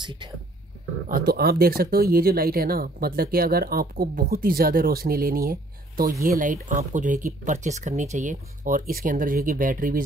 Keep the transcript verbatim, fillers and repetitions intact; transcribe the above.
तो आप देख सकते हो ये जो लाइट है ना, मतलब कि अगर आपको बहुत ही ज़्यादा रोशनी लेनी है तो ये लाइट आपको जो है कि परचेस करनी चाहिए। और इसके अंदर जो है कि बैटरी भी।